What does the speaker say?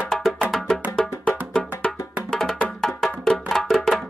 (no speech)